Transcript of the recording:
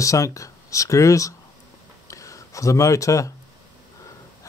Sunk screws for the motor.